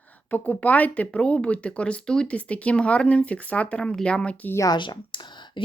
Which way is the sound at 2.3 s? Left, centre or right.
Left.